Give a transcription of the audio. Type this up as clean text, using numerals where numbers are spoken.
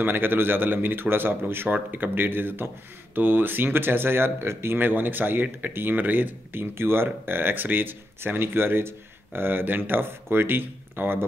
तो मैंने कहा चलो ज़्यादा लंबी नहीं, थोड़ा सा आप लोगों को शॉर्ट एक अपडेट दे देता हूँ। तो सीन कुछ ऐसा है यार, टीम है गॉनिक्स I8, team rage, team QR, X rage, 7 QR rage, then tough Coetzee और।